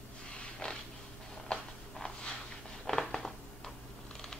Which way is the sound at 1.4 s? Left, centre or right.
Centre.